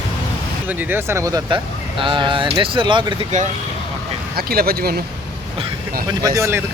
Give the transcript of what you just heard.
ಒಂಜಿ ದೇವಸ್ಥಾನ ಬೋದತ್ತ next log ತಿಕ್ಕ ಅಕ್ಕಿಲ ಪಜ್ಜಿ ಮನ್ನು. ಒಂಜಿ ಪದ್ಯ.